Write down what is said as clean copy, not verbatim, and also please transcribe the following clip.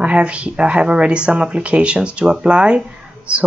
I have already some applications to apply. So.